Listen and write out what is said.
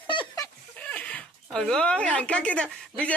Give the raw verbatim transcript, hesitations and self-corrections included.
अगो हांकां कितें? विजय.